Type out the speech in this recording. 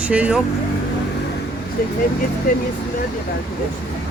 Şey yok. İşte hem gezip hem yesinler diye belki de.